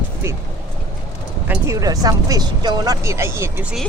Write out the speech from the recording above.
Fish until the some fish Joe not eat, I eat, you see.